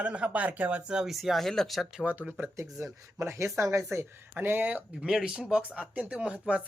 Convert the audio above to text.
हा बारक्यावाचा विषय आहे, लक्षात ठेवा तुम्ही प्रत्येक जण. मला हे सांगायचं आहे. आणि मेडिसिन बॉक्स अत्यंत महत्त्वाचा.